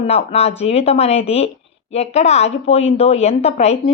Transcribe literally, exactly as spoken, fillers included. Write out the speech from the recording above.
ఉన్నావు. నా జీవితం అనేది ఎక్కడ ఆగిపోయిందో, ఎంత ప్రయత్ని.